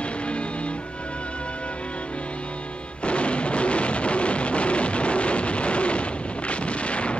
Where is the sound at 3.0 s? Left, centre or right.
Left.